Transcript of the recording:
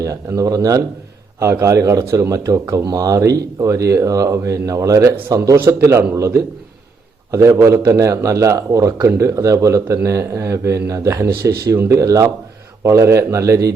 ഞാൻ എന്ന് പറഞ്ഞാൽ ആ കാല് കടച്ചിലും മറ്റുമൊക്കെ മാറി ഒരു പിന്നെ വളരെ സന്തോഷത്തിലാണുള്ളത്. അതേപോലെ തന്നെ നല്ല ഉറക്കമുണ്ട്, അതേപോലെ തന്നെ പിന്നെ ദഹനശേഷിയുണ്ട്, എല്ലാം വളരെ നല്ല രീതിയിൽ.